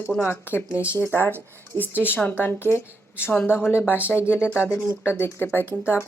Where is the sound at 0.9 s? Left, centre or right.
Left.